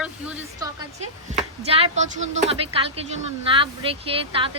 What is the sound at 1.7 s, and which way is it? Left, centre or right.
Speech, centre.